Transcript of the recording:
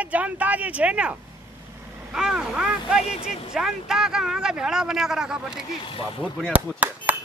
जनता जे छै ने, अहाँके जे छै जनता के अहाँके भेड़ा बना के राखऽ पड़तै की। वाह, बहुत बढ़िया सोच है।